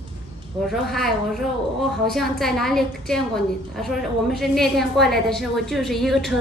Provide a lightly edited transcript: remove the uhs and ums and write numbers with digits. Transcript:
我说嗨，我说我好像在哪里见过你。他说我们是那天过来的时候，就是一个车。